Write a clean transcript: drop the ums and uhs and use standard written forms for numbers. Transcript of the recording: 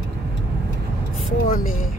for me.